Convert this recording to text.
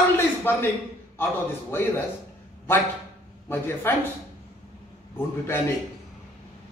Is burning out of this virus, but my dear friends, don't be panic.